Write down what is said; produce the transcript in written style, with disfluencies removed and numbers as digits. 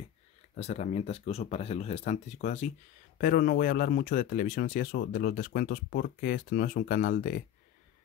Las herramientas que uso para hacer los estantes y cosas así. Pero no voy a hablar mucho de televisión y eso, de los descuentos, porque este no es un canal de